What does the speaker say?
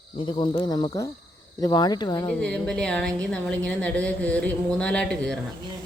ഇത് കൊണ്ടുപോയി നമുക്ക് ഇത് വാടിയിട്ട് വേണം. ചെരുമ്പലയാണെങ്കിൽ നമ്മളിങ്ങനെ നടുകെ കയറി മൂന്നാലായിട്ട് കീറണം.